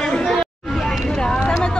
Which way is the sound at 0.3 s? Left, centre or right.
Centre.